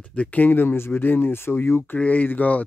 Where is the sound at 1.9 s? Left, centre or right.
Left.